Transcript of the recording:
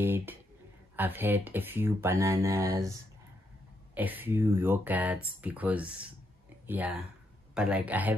I've had a few bananas, a few yogurts, because yeah, but like I